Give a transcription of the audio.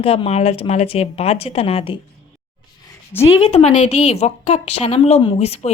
మలచే బాధ్యత నాది. జీవితం అనేది ఒక్క క్షణంలో ముగిసిపోయే.